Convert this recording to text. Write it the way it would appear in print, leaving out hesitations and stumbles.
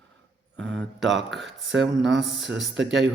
Так, це в нас стаття.